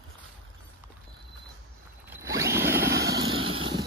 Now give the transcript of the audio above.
(no speech)